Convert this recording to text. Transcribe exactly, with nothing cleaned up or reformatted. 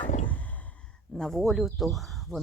на волю, то вони.